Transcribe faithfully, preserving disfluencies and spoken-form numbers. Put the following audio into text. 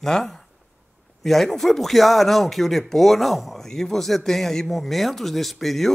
Né? E aí não foi porque, ah, não, que o Nepô, não. Aí você tem aí momentos desse período.